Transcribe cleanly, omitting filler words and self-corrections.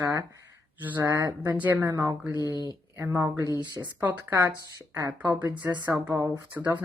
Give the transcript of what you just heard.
Że będziemy mogli się spotkać, pobyć ze sobą w cudownym